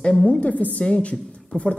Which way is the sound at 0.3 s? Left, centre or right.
Left.